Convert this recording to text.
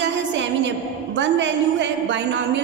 है, सेमी ने one value है, बाइनोमियल।